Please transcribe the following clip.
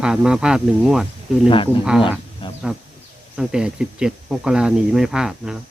ผ่านมาพลาดหนึ่งงวด คือ1 กุมภา ครับ ครับ ตั้งแต่ 17 มกรานี้ไม่พลาดนะครับ